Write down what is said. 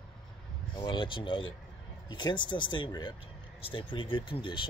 I want to let you know that you can still stay ripped, stay pretty good condition.